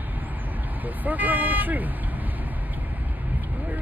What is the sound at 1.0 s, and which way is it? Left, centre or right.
Speech, right.